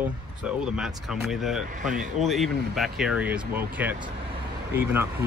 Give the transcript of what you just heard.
So all the mats come with it, plenty, even the back area is well kept, even up here.